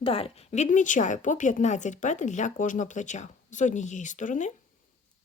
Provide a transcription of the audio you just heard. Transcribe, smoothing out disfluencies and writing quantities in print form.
Далі відмічаю по 15 петель для кожного плеча з однієї сторони.